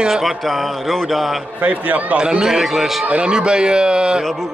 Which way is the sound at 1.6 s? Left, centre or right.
Right.